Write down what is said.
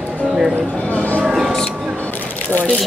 Weird.